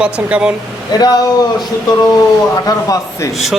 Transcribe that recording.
পাচ্ছেন কেমন? এটাও 17-18 পাচ্ছি।